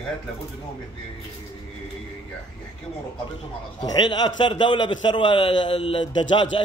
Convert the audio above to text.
لابد انهم يحكموا رقابتهم على الأسعار. الحين أكثر دولة بالثروه الدجاج.